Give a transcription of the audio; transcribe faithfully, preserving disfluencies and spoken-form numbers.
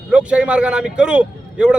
लोकशाही मार्गाने आम्ही करू एवढं.